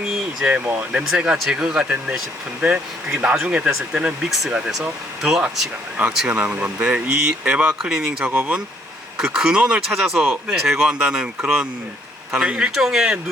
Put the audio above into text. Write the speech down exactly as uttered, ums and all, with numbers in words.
이제 뭐 냄새가 제거가 됐네 싶은데 그게 나중에 됐을 때는 믹스가 돼서 더 악취가 나요. 악취가 나는 건데 이 에바 클리닝 작업은 그 근원을 찾아서 네. 제거한다는 그런 다른 일종의.